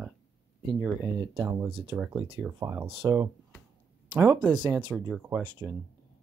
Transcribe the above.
And it downloads it directly to your files. So I hope this answered your question.